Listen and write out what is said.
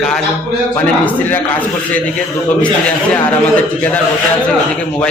কাজ মানে মিস্ত্রিরা কাজ করছে, এদিকে দুটো মিস্ত্রি আছে আর আমাদের ঠিকাদার বসে আছে ওদিকে মোবাইল।